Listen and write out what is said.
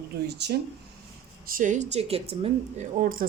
Olduğu için ceketimin ortası.